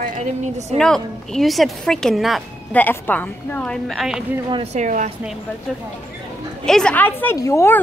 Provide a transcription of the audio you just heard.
I didn't mean to say No, you said freaking, not the F-bomb. No, I didn't want to say her last name, but it's okay. I said your